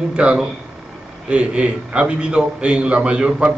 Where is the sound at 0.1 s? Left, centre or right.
Centre.